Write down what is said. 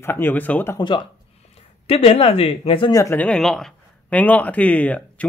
Phạm nhiều cái xấu ta không chọn. Tiếp đến là gì? Ngày dân nhật là những ngày ngọ. Ngày ngọ thì chúng